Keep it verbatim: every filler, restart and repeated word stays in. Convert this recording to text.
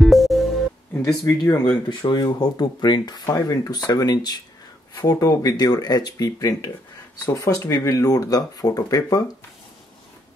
In this video I'm going to show you how to print five into seven inch photo with your H P printer. So first we will load the photo paper.